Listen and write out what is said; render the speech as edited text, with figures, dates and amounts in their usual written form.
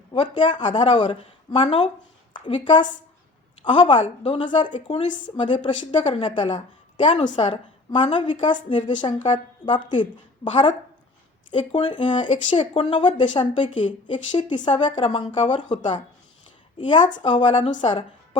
व त्या आधारावर मानव विकास अहवाल 2019मध्ये प्रसिद्ध करण्यात आला. त्यानुसार मानव विकास निर्देशांकाबाबतीत भारत 189 देशांपैकी 130व्या क्रमांकावर होता. याच अहवालानुसार.